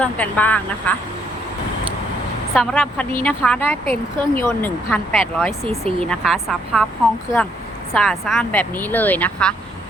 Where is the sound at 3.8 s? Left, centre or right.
Centre.